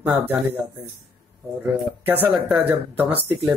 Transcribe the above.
में आप जाने जाते हैं और कैसा लगता है जब डोमेस्टिक लेवल?